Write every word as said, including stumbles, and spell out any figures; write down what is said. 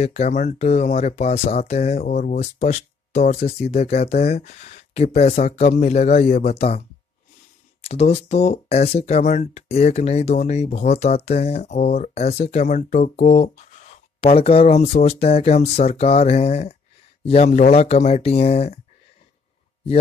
Comment हमारे पास आते हैं और वो स्पष्ट तौर से सीधे कहते हैं कि पैसा कब मिलेगा ये बता। तो दोस्तों, ऐसे कमेंट एक नहीं दो नहीं बहुत आते हैं और ऐसे कमेंटों को पढ़कर हम सोचते हैं कि हम सरकार हैं या हम लोढ़ा कमेटी हैं। या।